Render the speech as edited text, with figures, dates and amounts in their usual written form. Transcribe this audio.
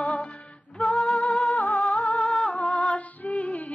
Vaši.